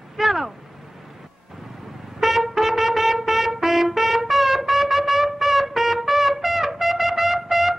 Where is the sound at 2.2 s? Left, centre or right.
Centre.